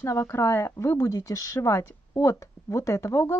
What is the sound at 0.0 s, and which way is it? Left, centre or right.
Speech, left.